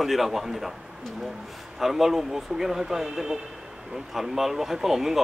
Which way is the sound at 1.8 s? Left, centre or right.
Centre.